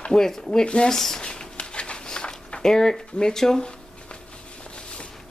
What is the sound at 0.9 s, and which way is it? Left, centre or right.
Speech, centre.